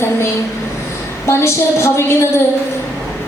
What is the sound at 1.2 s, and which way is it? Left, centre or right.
A woman's voice, left.